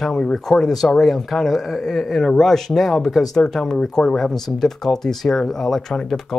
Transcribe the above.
Time we recorded this already. I'm kind of in a rush now because third time we recorded, we're having some difficulties here, electronic difficulties.